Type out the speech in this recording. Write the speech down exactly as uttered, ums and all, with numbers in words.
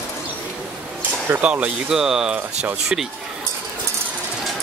这到了一个小区里。